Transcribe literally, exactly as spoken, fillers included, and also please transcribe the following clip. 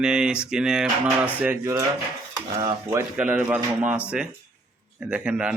স্ক্রিনে আপনার আছে এক জোড়া হোয়াইট কালারের বারহোমা আছে, দেখেন।